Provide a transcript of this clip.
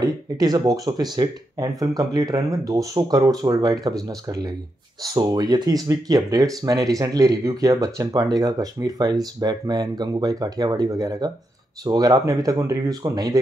It is a box office hit and film complete run में 200 crore world wide का business कर लेगी। सो ये थी इस वीक की अपडेट्स। मैंने रिसेंटली रिव्यू किया बच्चन पांडे का, कश्मीर फाइल्स, बैटमैन, गंगूबाई काठियावाड़ी वगैरह का। सो अगर आपने अभी तक उन रिव्यूज़ को नहीं देखा।